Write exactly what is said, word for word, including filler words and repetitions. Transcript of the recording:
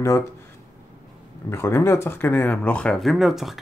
להיות, הם יכולים להיות שחקנים, הם לא חייבים להיות שחקנים.